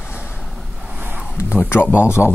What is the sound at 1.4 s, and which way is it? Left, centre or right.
Speech, left.